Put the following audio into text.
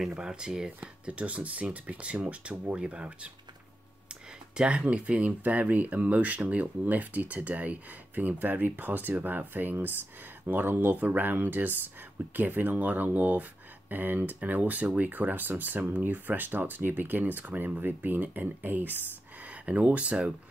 About here, there doesn't seem to be too much to worry about. Definitely feeling very emotionally uplifted today, feeling very positive about things. A lot of love around us, we're giving a lot of love, and also we could have some new fresh starts, new beginnings coming in with it being an ace. And also,